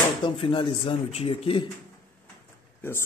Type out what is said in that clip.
Estamos finalizando o dia aqui.